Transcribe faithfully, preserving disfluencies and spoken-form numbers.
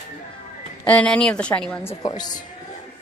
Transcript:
And then any of the shiny ones, of course.